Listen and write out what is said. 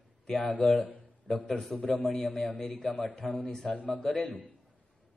ત્યાં આગળ ડૉક્ટર સુબ્રમણ્યમે અમેરિકામાં 98ની સાલમાં કરેલું.